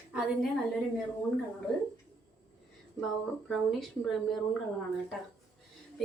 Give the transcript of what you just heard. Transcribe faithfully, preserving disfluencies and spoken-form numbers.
അതിന്റെ നല്ലൊരു maroon colour, brownish maroon കളറാണ് കേട്ടോ.